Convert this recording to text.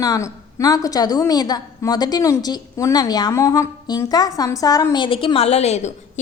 నాకు చదువుమీద మొదటినుంచీ వున్న వ్యామోహం ఇంకా సంసారం మీదకి మళ్ళలేదు.